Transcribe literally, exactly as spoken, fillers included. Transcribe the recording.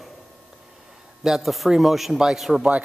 That the Freemotion bikes were by